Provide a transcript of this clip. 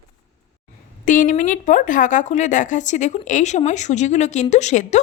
3 minute পর ঢাকা খুলে দেখাচ্ছি, দেখুন এই সময় সুজিগুলো কিন্তু সেদ্ধ